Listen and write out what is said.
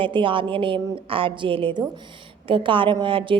అయితే ఆనియన్ ఏం యాడ్ చేయలేదు. ఇంకా కారం యాడ్ చేసి.